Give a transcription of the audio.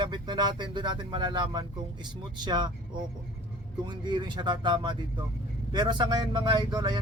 Kabit na natin, doon natin malalaman kung smooth siya o kung hindi rin siya tatama dito. Pero sa ngayon mga idol, ayan.